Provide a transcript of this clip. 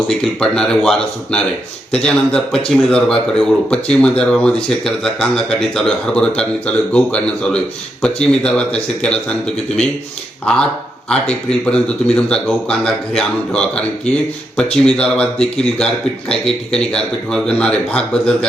देखील पडणार आहे, वारं सुटणार आहे. त्याच्यानंतर पश्चिम विदर्भाकडे वळू. पश्चिम विदर्भामध्ये शेतकऱ्याचा कांदा काढणे चालू आहे, हरभरा काढणे चालू आहे, गहू काढणे चालू आहे. पश्चिम विदर्भात त्या शेतकऱ्याला सांगतो की तुम्ही 8 एप्रिलपर्यंत तुम्ही तुमचा गहू कांदा घरी आणून ठेवा, कारण की पश्चिम विदर्भात देखील गारपीट, काही काही ठिकाणी गारपीट होणार आहे, भाग बदल.